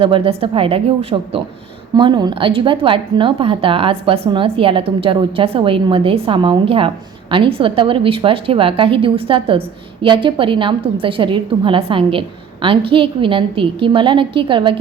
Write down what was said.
जबरदस्त फायदा घेऊ शकतो. म्हणून अजिबात वाट न पाहता आजपासूनच याला तुमच्या रोजच्या सवयींमध्ये सामावून घ्या आणि स्वतःवर विश्वास ठेवा. काही दिवसातच याचे परिणाम तुमचं शरीर तुम्हाला सांगेल. आणखी एक विनंती की मला नक्की कळवा की.